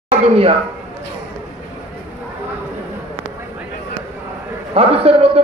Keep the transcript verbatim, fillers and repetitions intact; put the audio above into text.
দুনিয়া। হাদিসের মধ্যে।